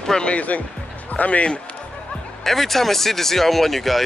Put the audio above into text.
Super amazing. I mean, every time I see the ZR1, you guys,